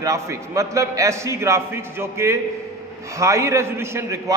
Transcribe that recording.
Graphics, मतलब ऐसी graphics जो कि हाई रेजोल्यूशन।